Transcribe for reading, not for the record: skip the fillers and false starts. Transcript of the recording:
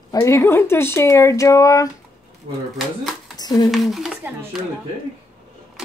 Are you going to share, Joa? What, our present? I'm just gonna We'll share the cake.